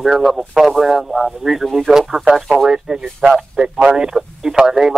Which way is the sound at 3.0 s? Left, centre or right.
Right.